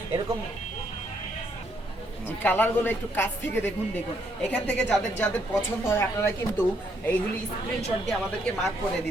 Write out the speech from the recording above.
এরকম যে কালারগুলো একটু কাছ থেকে দেখুন, দেখুন এখান থেকে যাদের যাদের পছন্দ হয় আপনারা কিন্তু এইগুলি স্ক্রিনশট দিয়ে আমাদেরকে মার্ক করে দিন।